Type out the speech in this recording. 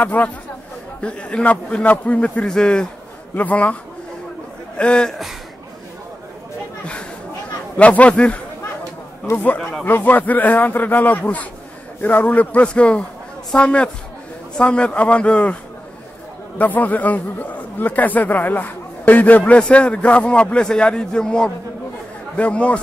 À droite, il n'a pu maîtriser le volant. Et la voiture est entrée dans la brousse. Il a roulé presque 100 mètres, 100 mètres avant d'affronter le Caïcédra là. Il y a eu des blessés, gravement blessés, il y a eu des morts, des morts.